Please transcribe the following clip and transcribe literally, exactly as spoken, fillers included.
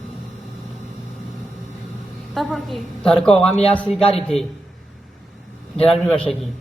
তারপর কি? তার কও, আমি আছি গাড়িতে। এটার আরবি ভাষা কি?